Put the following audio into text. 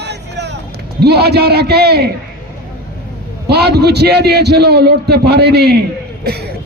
2001-এ পাট গুছিয়ে দিয়েছিল, লড়তে পারেনি।